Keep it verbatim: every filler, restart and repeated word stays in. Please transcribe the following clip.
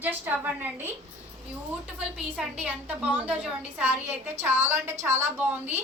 Adjust అవ్వండి. Beautiful piece అండి. ఎంత బాగుందో చూడండి. శారీ అయితే చాలా అంటే చాలా బాగుంది.